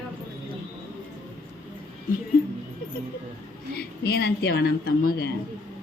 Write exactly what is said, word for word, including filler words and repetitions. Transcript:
ಏನಂತೀವ ನಮ್ಮ ತಮ್ಮಗ?